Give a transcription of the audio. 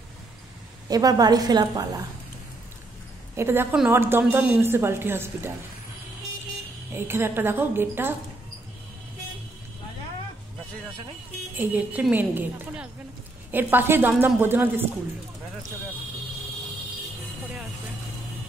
এবার বাড়ি ফেরা পালা। এটা দেখো north Dumdum municipality hospital. এইখানে একটা দেখো গেটটা, এই গেটটা মেন গেট, এর পাশে দমদম বৈদ্যনাথ স্কুল।